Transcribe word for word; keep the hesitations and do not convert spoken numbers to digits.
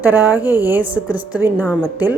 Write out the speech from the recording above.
கர்த்தராகிய இயேசு கிறிஸ்துவின் நாமத்தில்.